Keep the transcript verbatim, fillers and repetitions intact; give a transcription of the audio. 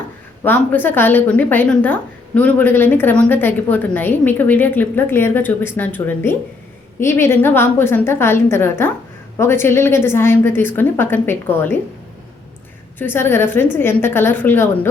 వాంపూస కాలేకుండి పైన నూనె బుడగలన్నీ క్రమంగా తగ్గిపోతున్నాయి. మీకు వీడియో క్లిప్లో క్లియర్గా చూపిస్తున్నాను చూడండి. ఈ విధంగా వాంపూస అంతా కాలిన తర్వాత ఒక చెల్లెలు గంట సహాయంతో తీసుకొని పక్కన పెట్టుకోవాలి. చూసారు కదా ఫ్రెండ్స్, ఎంత కలర్ఫుల్గా ఉందో.